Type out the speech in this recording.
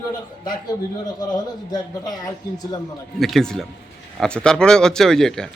ডাকে ভিডিওটা করা হলো যে দেখ বেটা, আর কিনছিলাম না নাকি। কিনছিলাম। আচ্ছা, তারপরে হচ্ছে ওই যে এটা।